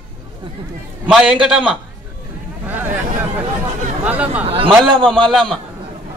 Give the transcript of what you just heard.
మా వెంకటమ్మ, మల్లమ్మ.